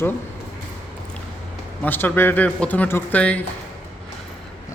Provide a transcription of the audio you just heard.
Master বেডের প্রথমে ঢুকতেই।